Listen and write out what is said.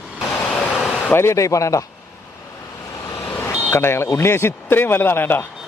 വലിയ ടൈപ്പാണ് കേട്ടാ. കണ്ട ഞങ്ങൾ ഉണ്ണിയേശു ഇത്രയും വലുതാണ് കേട്ടാ.